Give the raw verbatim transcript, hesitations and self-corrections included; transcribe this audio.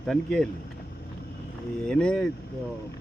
ತನಿಖೆಯಲ್ಲಿ ಏನೇ.